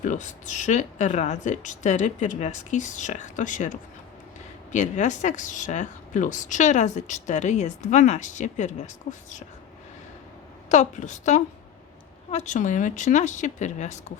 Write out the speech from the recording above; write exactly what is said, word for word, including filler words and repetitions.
Plus trzy razy cztery pierwiastki z trzech. To się równa. Pierwiastek z trzech plus trzy razy cztery jest dwanaście pierwiastków z trzech. To plus to otrzymujemy trzynaście pierwiastków.